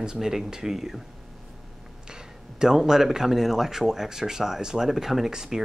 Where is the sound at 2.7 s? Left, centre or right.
Centre.